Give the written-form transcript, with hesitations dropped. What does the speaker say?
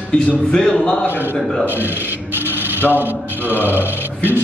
Is een veel lagere temperatuur dan de.